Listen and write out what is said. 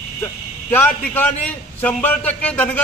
त्या ठिकाणी 100% धनगर.